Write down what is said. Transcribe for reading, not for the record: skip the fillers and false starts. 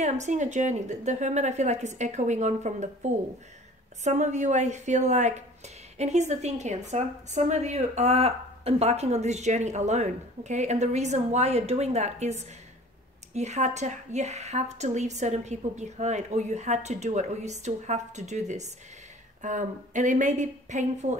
I'm seeing a journey. The Hermit, I feel like, is echoing on from the Fool. Some of you, I feel like, and here's the thing, Cancer, some of you are embarking on this journey alone, okay? And the reason why you're doing that is you have to leave certain people behind, or you had to do it, or you still have to do this. And it may be painful.